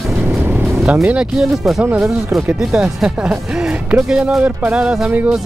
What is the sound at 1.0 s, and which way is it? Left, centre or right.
Speech, centre.